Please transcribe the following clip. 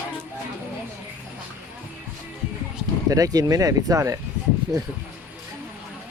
จะได้กินไหมเนี่ยพิซซ่าเนี่ย